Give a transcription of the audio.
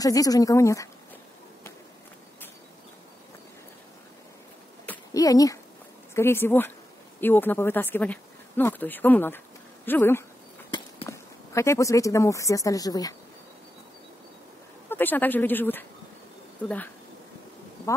Что здесь уже никого нет. И они, скорее всего, и окна повытаскивали. Ну, а кто еще? Кому надо? Живым. Хотя и после этих домов все остались живые. Вот точно так же люди живут туда.